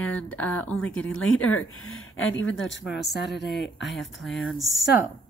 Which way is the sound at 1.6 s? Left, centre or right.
Left.